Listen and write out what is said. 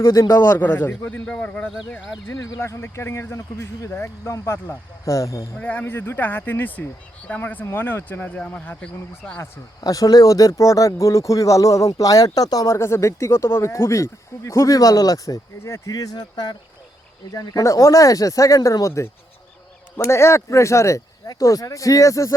দীর্ঘদিন ব্যবহার করা যাবে। দীর্ঘদিন ব্যবহার করা যাবে। আর জিনিসগুলো আসলে ক্যারিং এর জন্য খুবই সুবিধা, একদম পাতলা। হ্যাঁ হ্যাঁ মানে আমি যে দুটা হাতে নিচ্ছি, এটা আমার কাছে মনে হচ্ছে না যে আমার হাতে কোনো কিছু আছে। আসলে ওদের প্রোডাক্টগুলো খুবই ভালো এবং প্লায়ারটা তো আমার কাছে ব্যক্তিগতভাবে খুবই খুবই ভালো লাগছে। এই যে 3S তার, এই যে আমি মানে অনায়াসে সেকেন্ডের মধ্যে, মানে এক প্রেসারে তো 3SS।